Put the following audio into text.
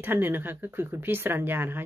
ท่านหนึ่งนะคะ ก็คือคุณพี่สรัญญานะคะ